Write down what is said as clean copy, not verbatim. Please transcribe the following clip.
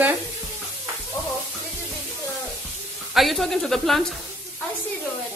Oh, little bit. Are you talking to the plant? I see it already.